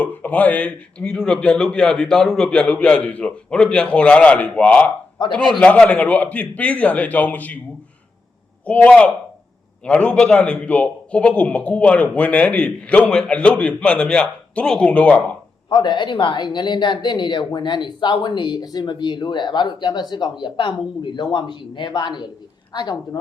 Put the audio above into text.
အဖရဲ့သမီးတို့တော့ပြန်လုပ်ပြရသေးသားတို့တော့ပြန်လုပ်ပြရသေးဆိုတော့ငါတို့ပြန်ခေါ်ထားတာလေကွာ။သူတို့လခလည်းငါတို့ကအပြစ်ပေးစရာလည်းအကြောင်းမရှိဘူး။ကိုကငါတို့ဘက်ကနေပြီးတော့ဟိုဘက်ကိုမကူရတဲ့ဝန်ထမ်းတွေလုံးမဲ့အလုပ်တွေမှန်သမျှသူတို့အကုန်လုပ်ရမှာ။ ဟုတ်တယ်အဲ့ဒီမှာအဲ့ငလင်တန်တင့်နေတဲ့ဝန်ထမ်းတွေစားဝတ်နေအဆင်မပြေလို့တဲ့အဘတို့အကြမ်းဖက်စစ်ကောင်စီကပံ့ပိုးမှုတွေလုံးဝမရှိဘူး၊နေပါနေတယ်လို့။အဲကြောင့်ကျွန်တော်